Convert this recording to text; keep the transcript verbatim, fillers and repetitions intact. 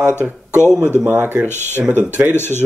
Later komen de makers met een tweede seizoen.